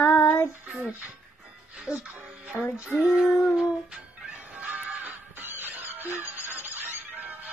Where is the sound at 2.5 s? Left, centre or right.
Left.